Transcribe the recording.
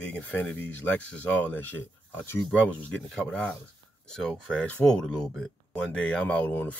Big Infinities, Lexus, all that shit. Our two brothers was getting a couple of dollars. So fast forward a little bit. One day I'm out on the